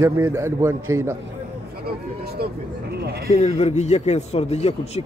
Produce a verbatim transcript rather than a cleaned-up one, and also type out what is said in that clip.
جميع الألوان كاينه، كاين البرقيه، كاين السردية، كلشي.